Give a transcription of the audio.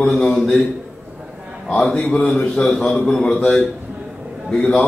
అనుకూలంగా ఉంది. ఆర్థికపరమైన విషయాలు సానుకూల పడతాయి. మీకు.